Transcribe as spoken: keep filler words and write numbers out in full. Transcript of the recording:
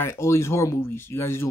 All these horror movies. You guys do.